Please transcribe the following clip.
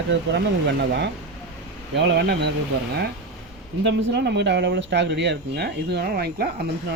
இருக்கிறது பூராமே உங்களுக்கு வெண்ணெய் தான். எவ்வளோ வேணால் மிதக்குது பாருங்கள். இந்த மிஷினும் நம்மகிட்ட அவைலபிள் ஸ்டாக் ரெடியாக இருக்குங்க. இது வேணாலும் வாங்கிக்கலாம், அந்த மிஷின்.